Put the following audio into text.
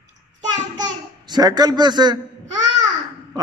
Cycle. Cycle पे से? हाँ।